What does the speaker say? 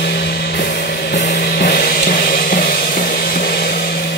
(no speech)